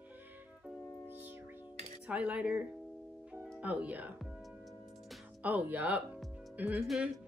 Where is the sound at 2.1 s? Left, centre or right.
Centre.